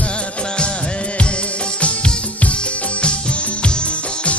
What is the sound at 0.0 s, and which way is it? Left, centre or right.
Music, left.